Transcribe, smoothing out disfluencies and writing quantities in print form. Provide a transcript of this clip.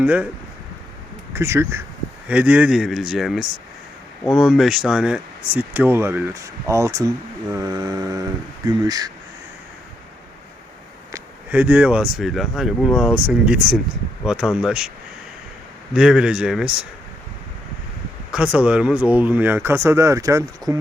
De küçük hediye diyebileceğimiz 10-15 tane sikke olabilir. Altın, gümüş hediye vasfıyla hani bunu alsın gitsin vatandaş diyebileceğimiz kasalarımız olduğunu, yani kasa derken kum.